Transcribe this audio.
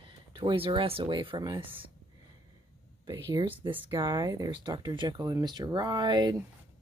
Toys R Us away from us. But here's this guy. There's Dr. Jekyll and Mr. Hyde.